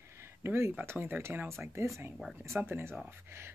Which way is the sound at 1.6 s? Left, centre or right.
Right.